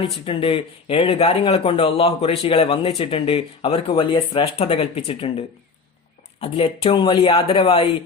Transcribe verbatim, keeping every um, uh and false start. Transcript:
ിച്ചിട്ടുണ്ട്. ഏഴ് കാര്യങ്ങളെ കൊണ്ട് അള്ളാഹു ഖുറൈശികളെ വന്ദിച്ചിട്ടുണ്ട്, അവർക്ക് വലിയ ശ്രേഷ്ഠത കൽപ്പിച്ചിട്ടുണ്ട്. അതിലേറ്റവും വലിയ ആദരവായി.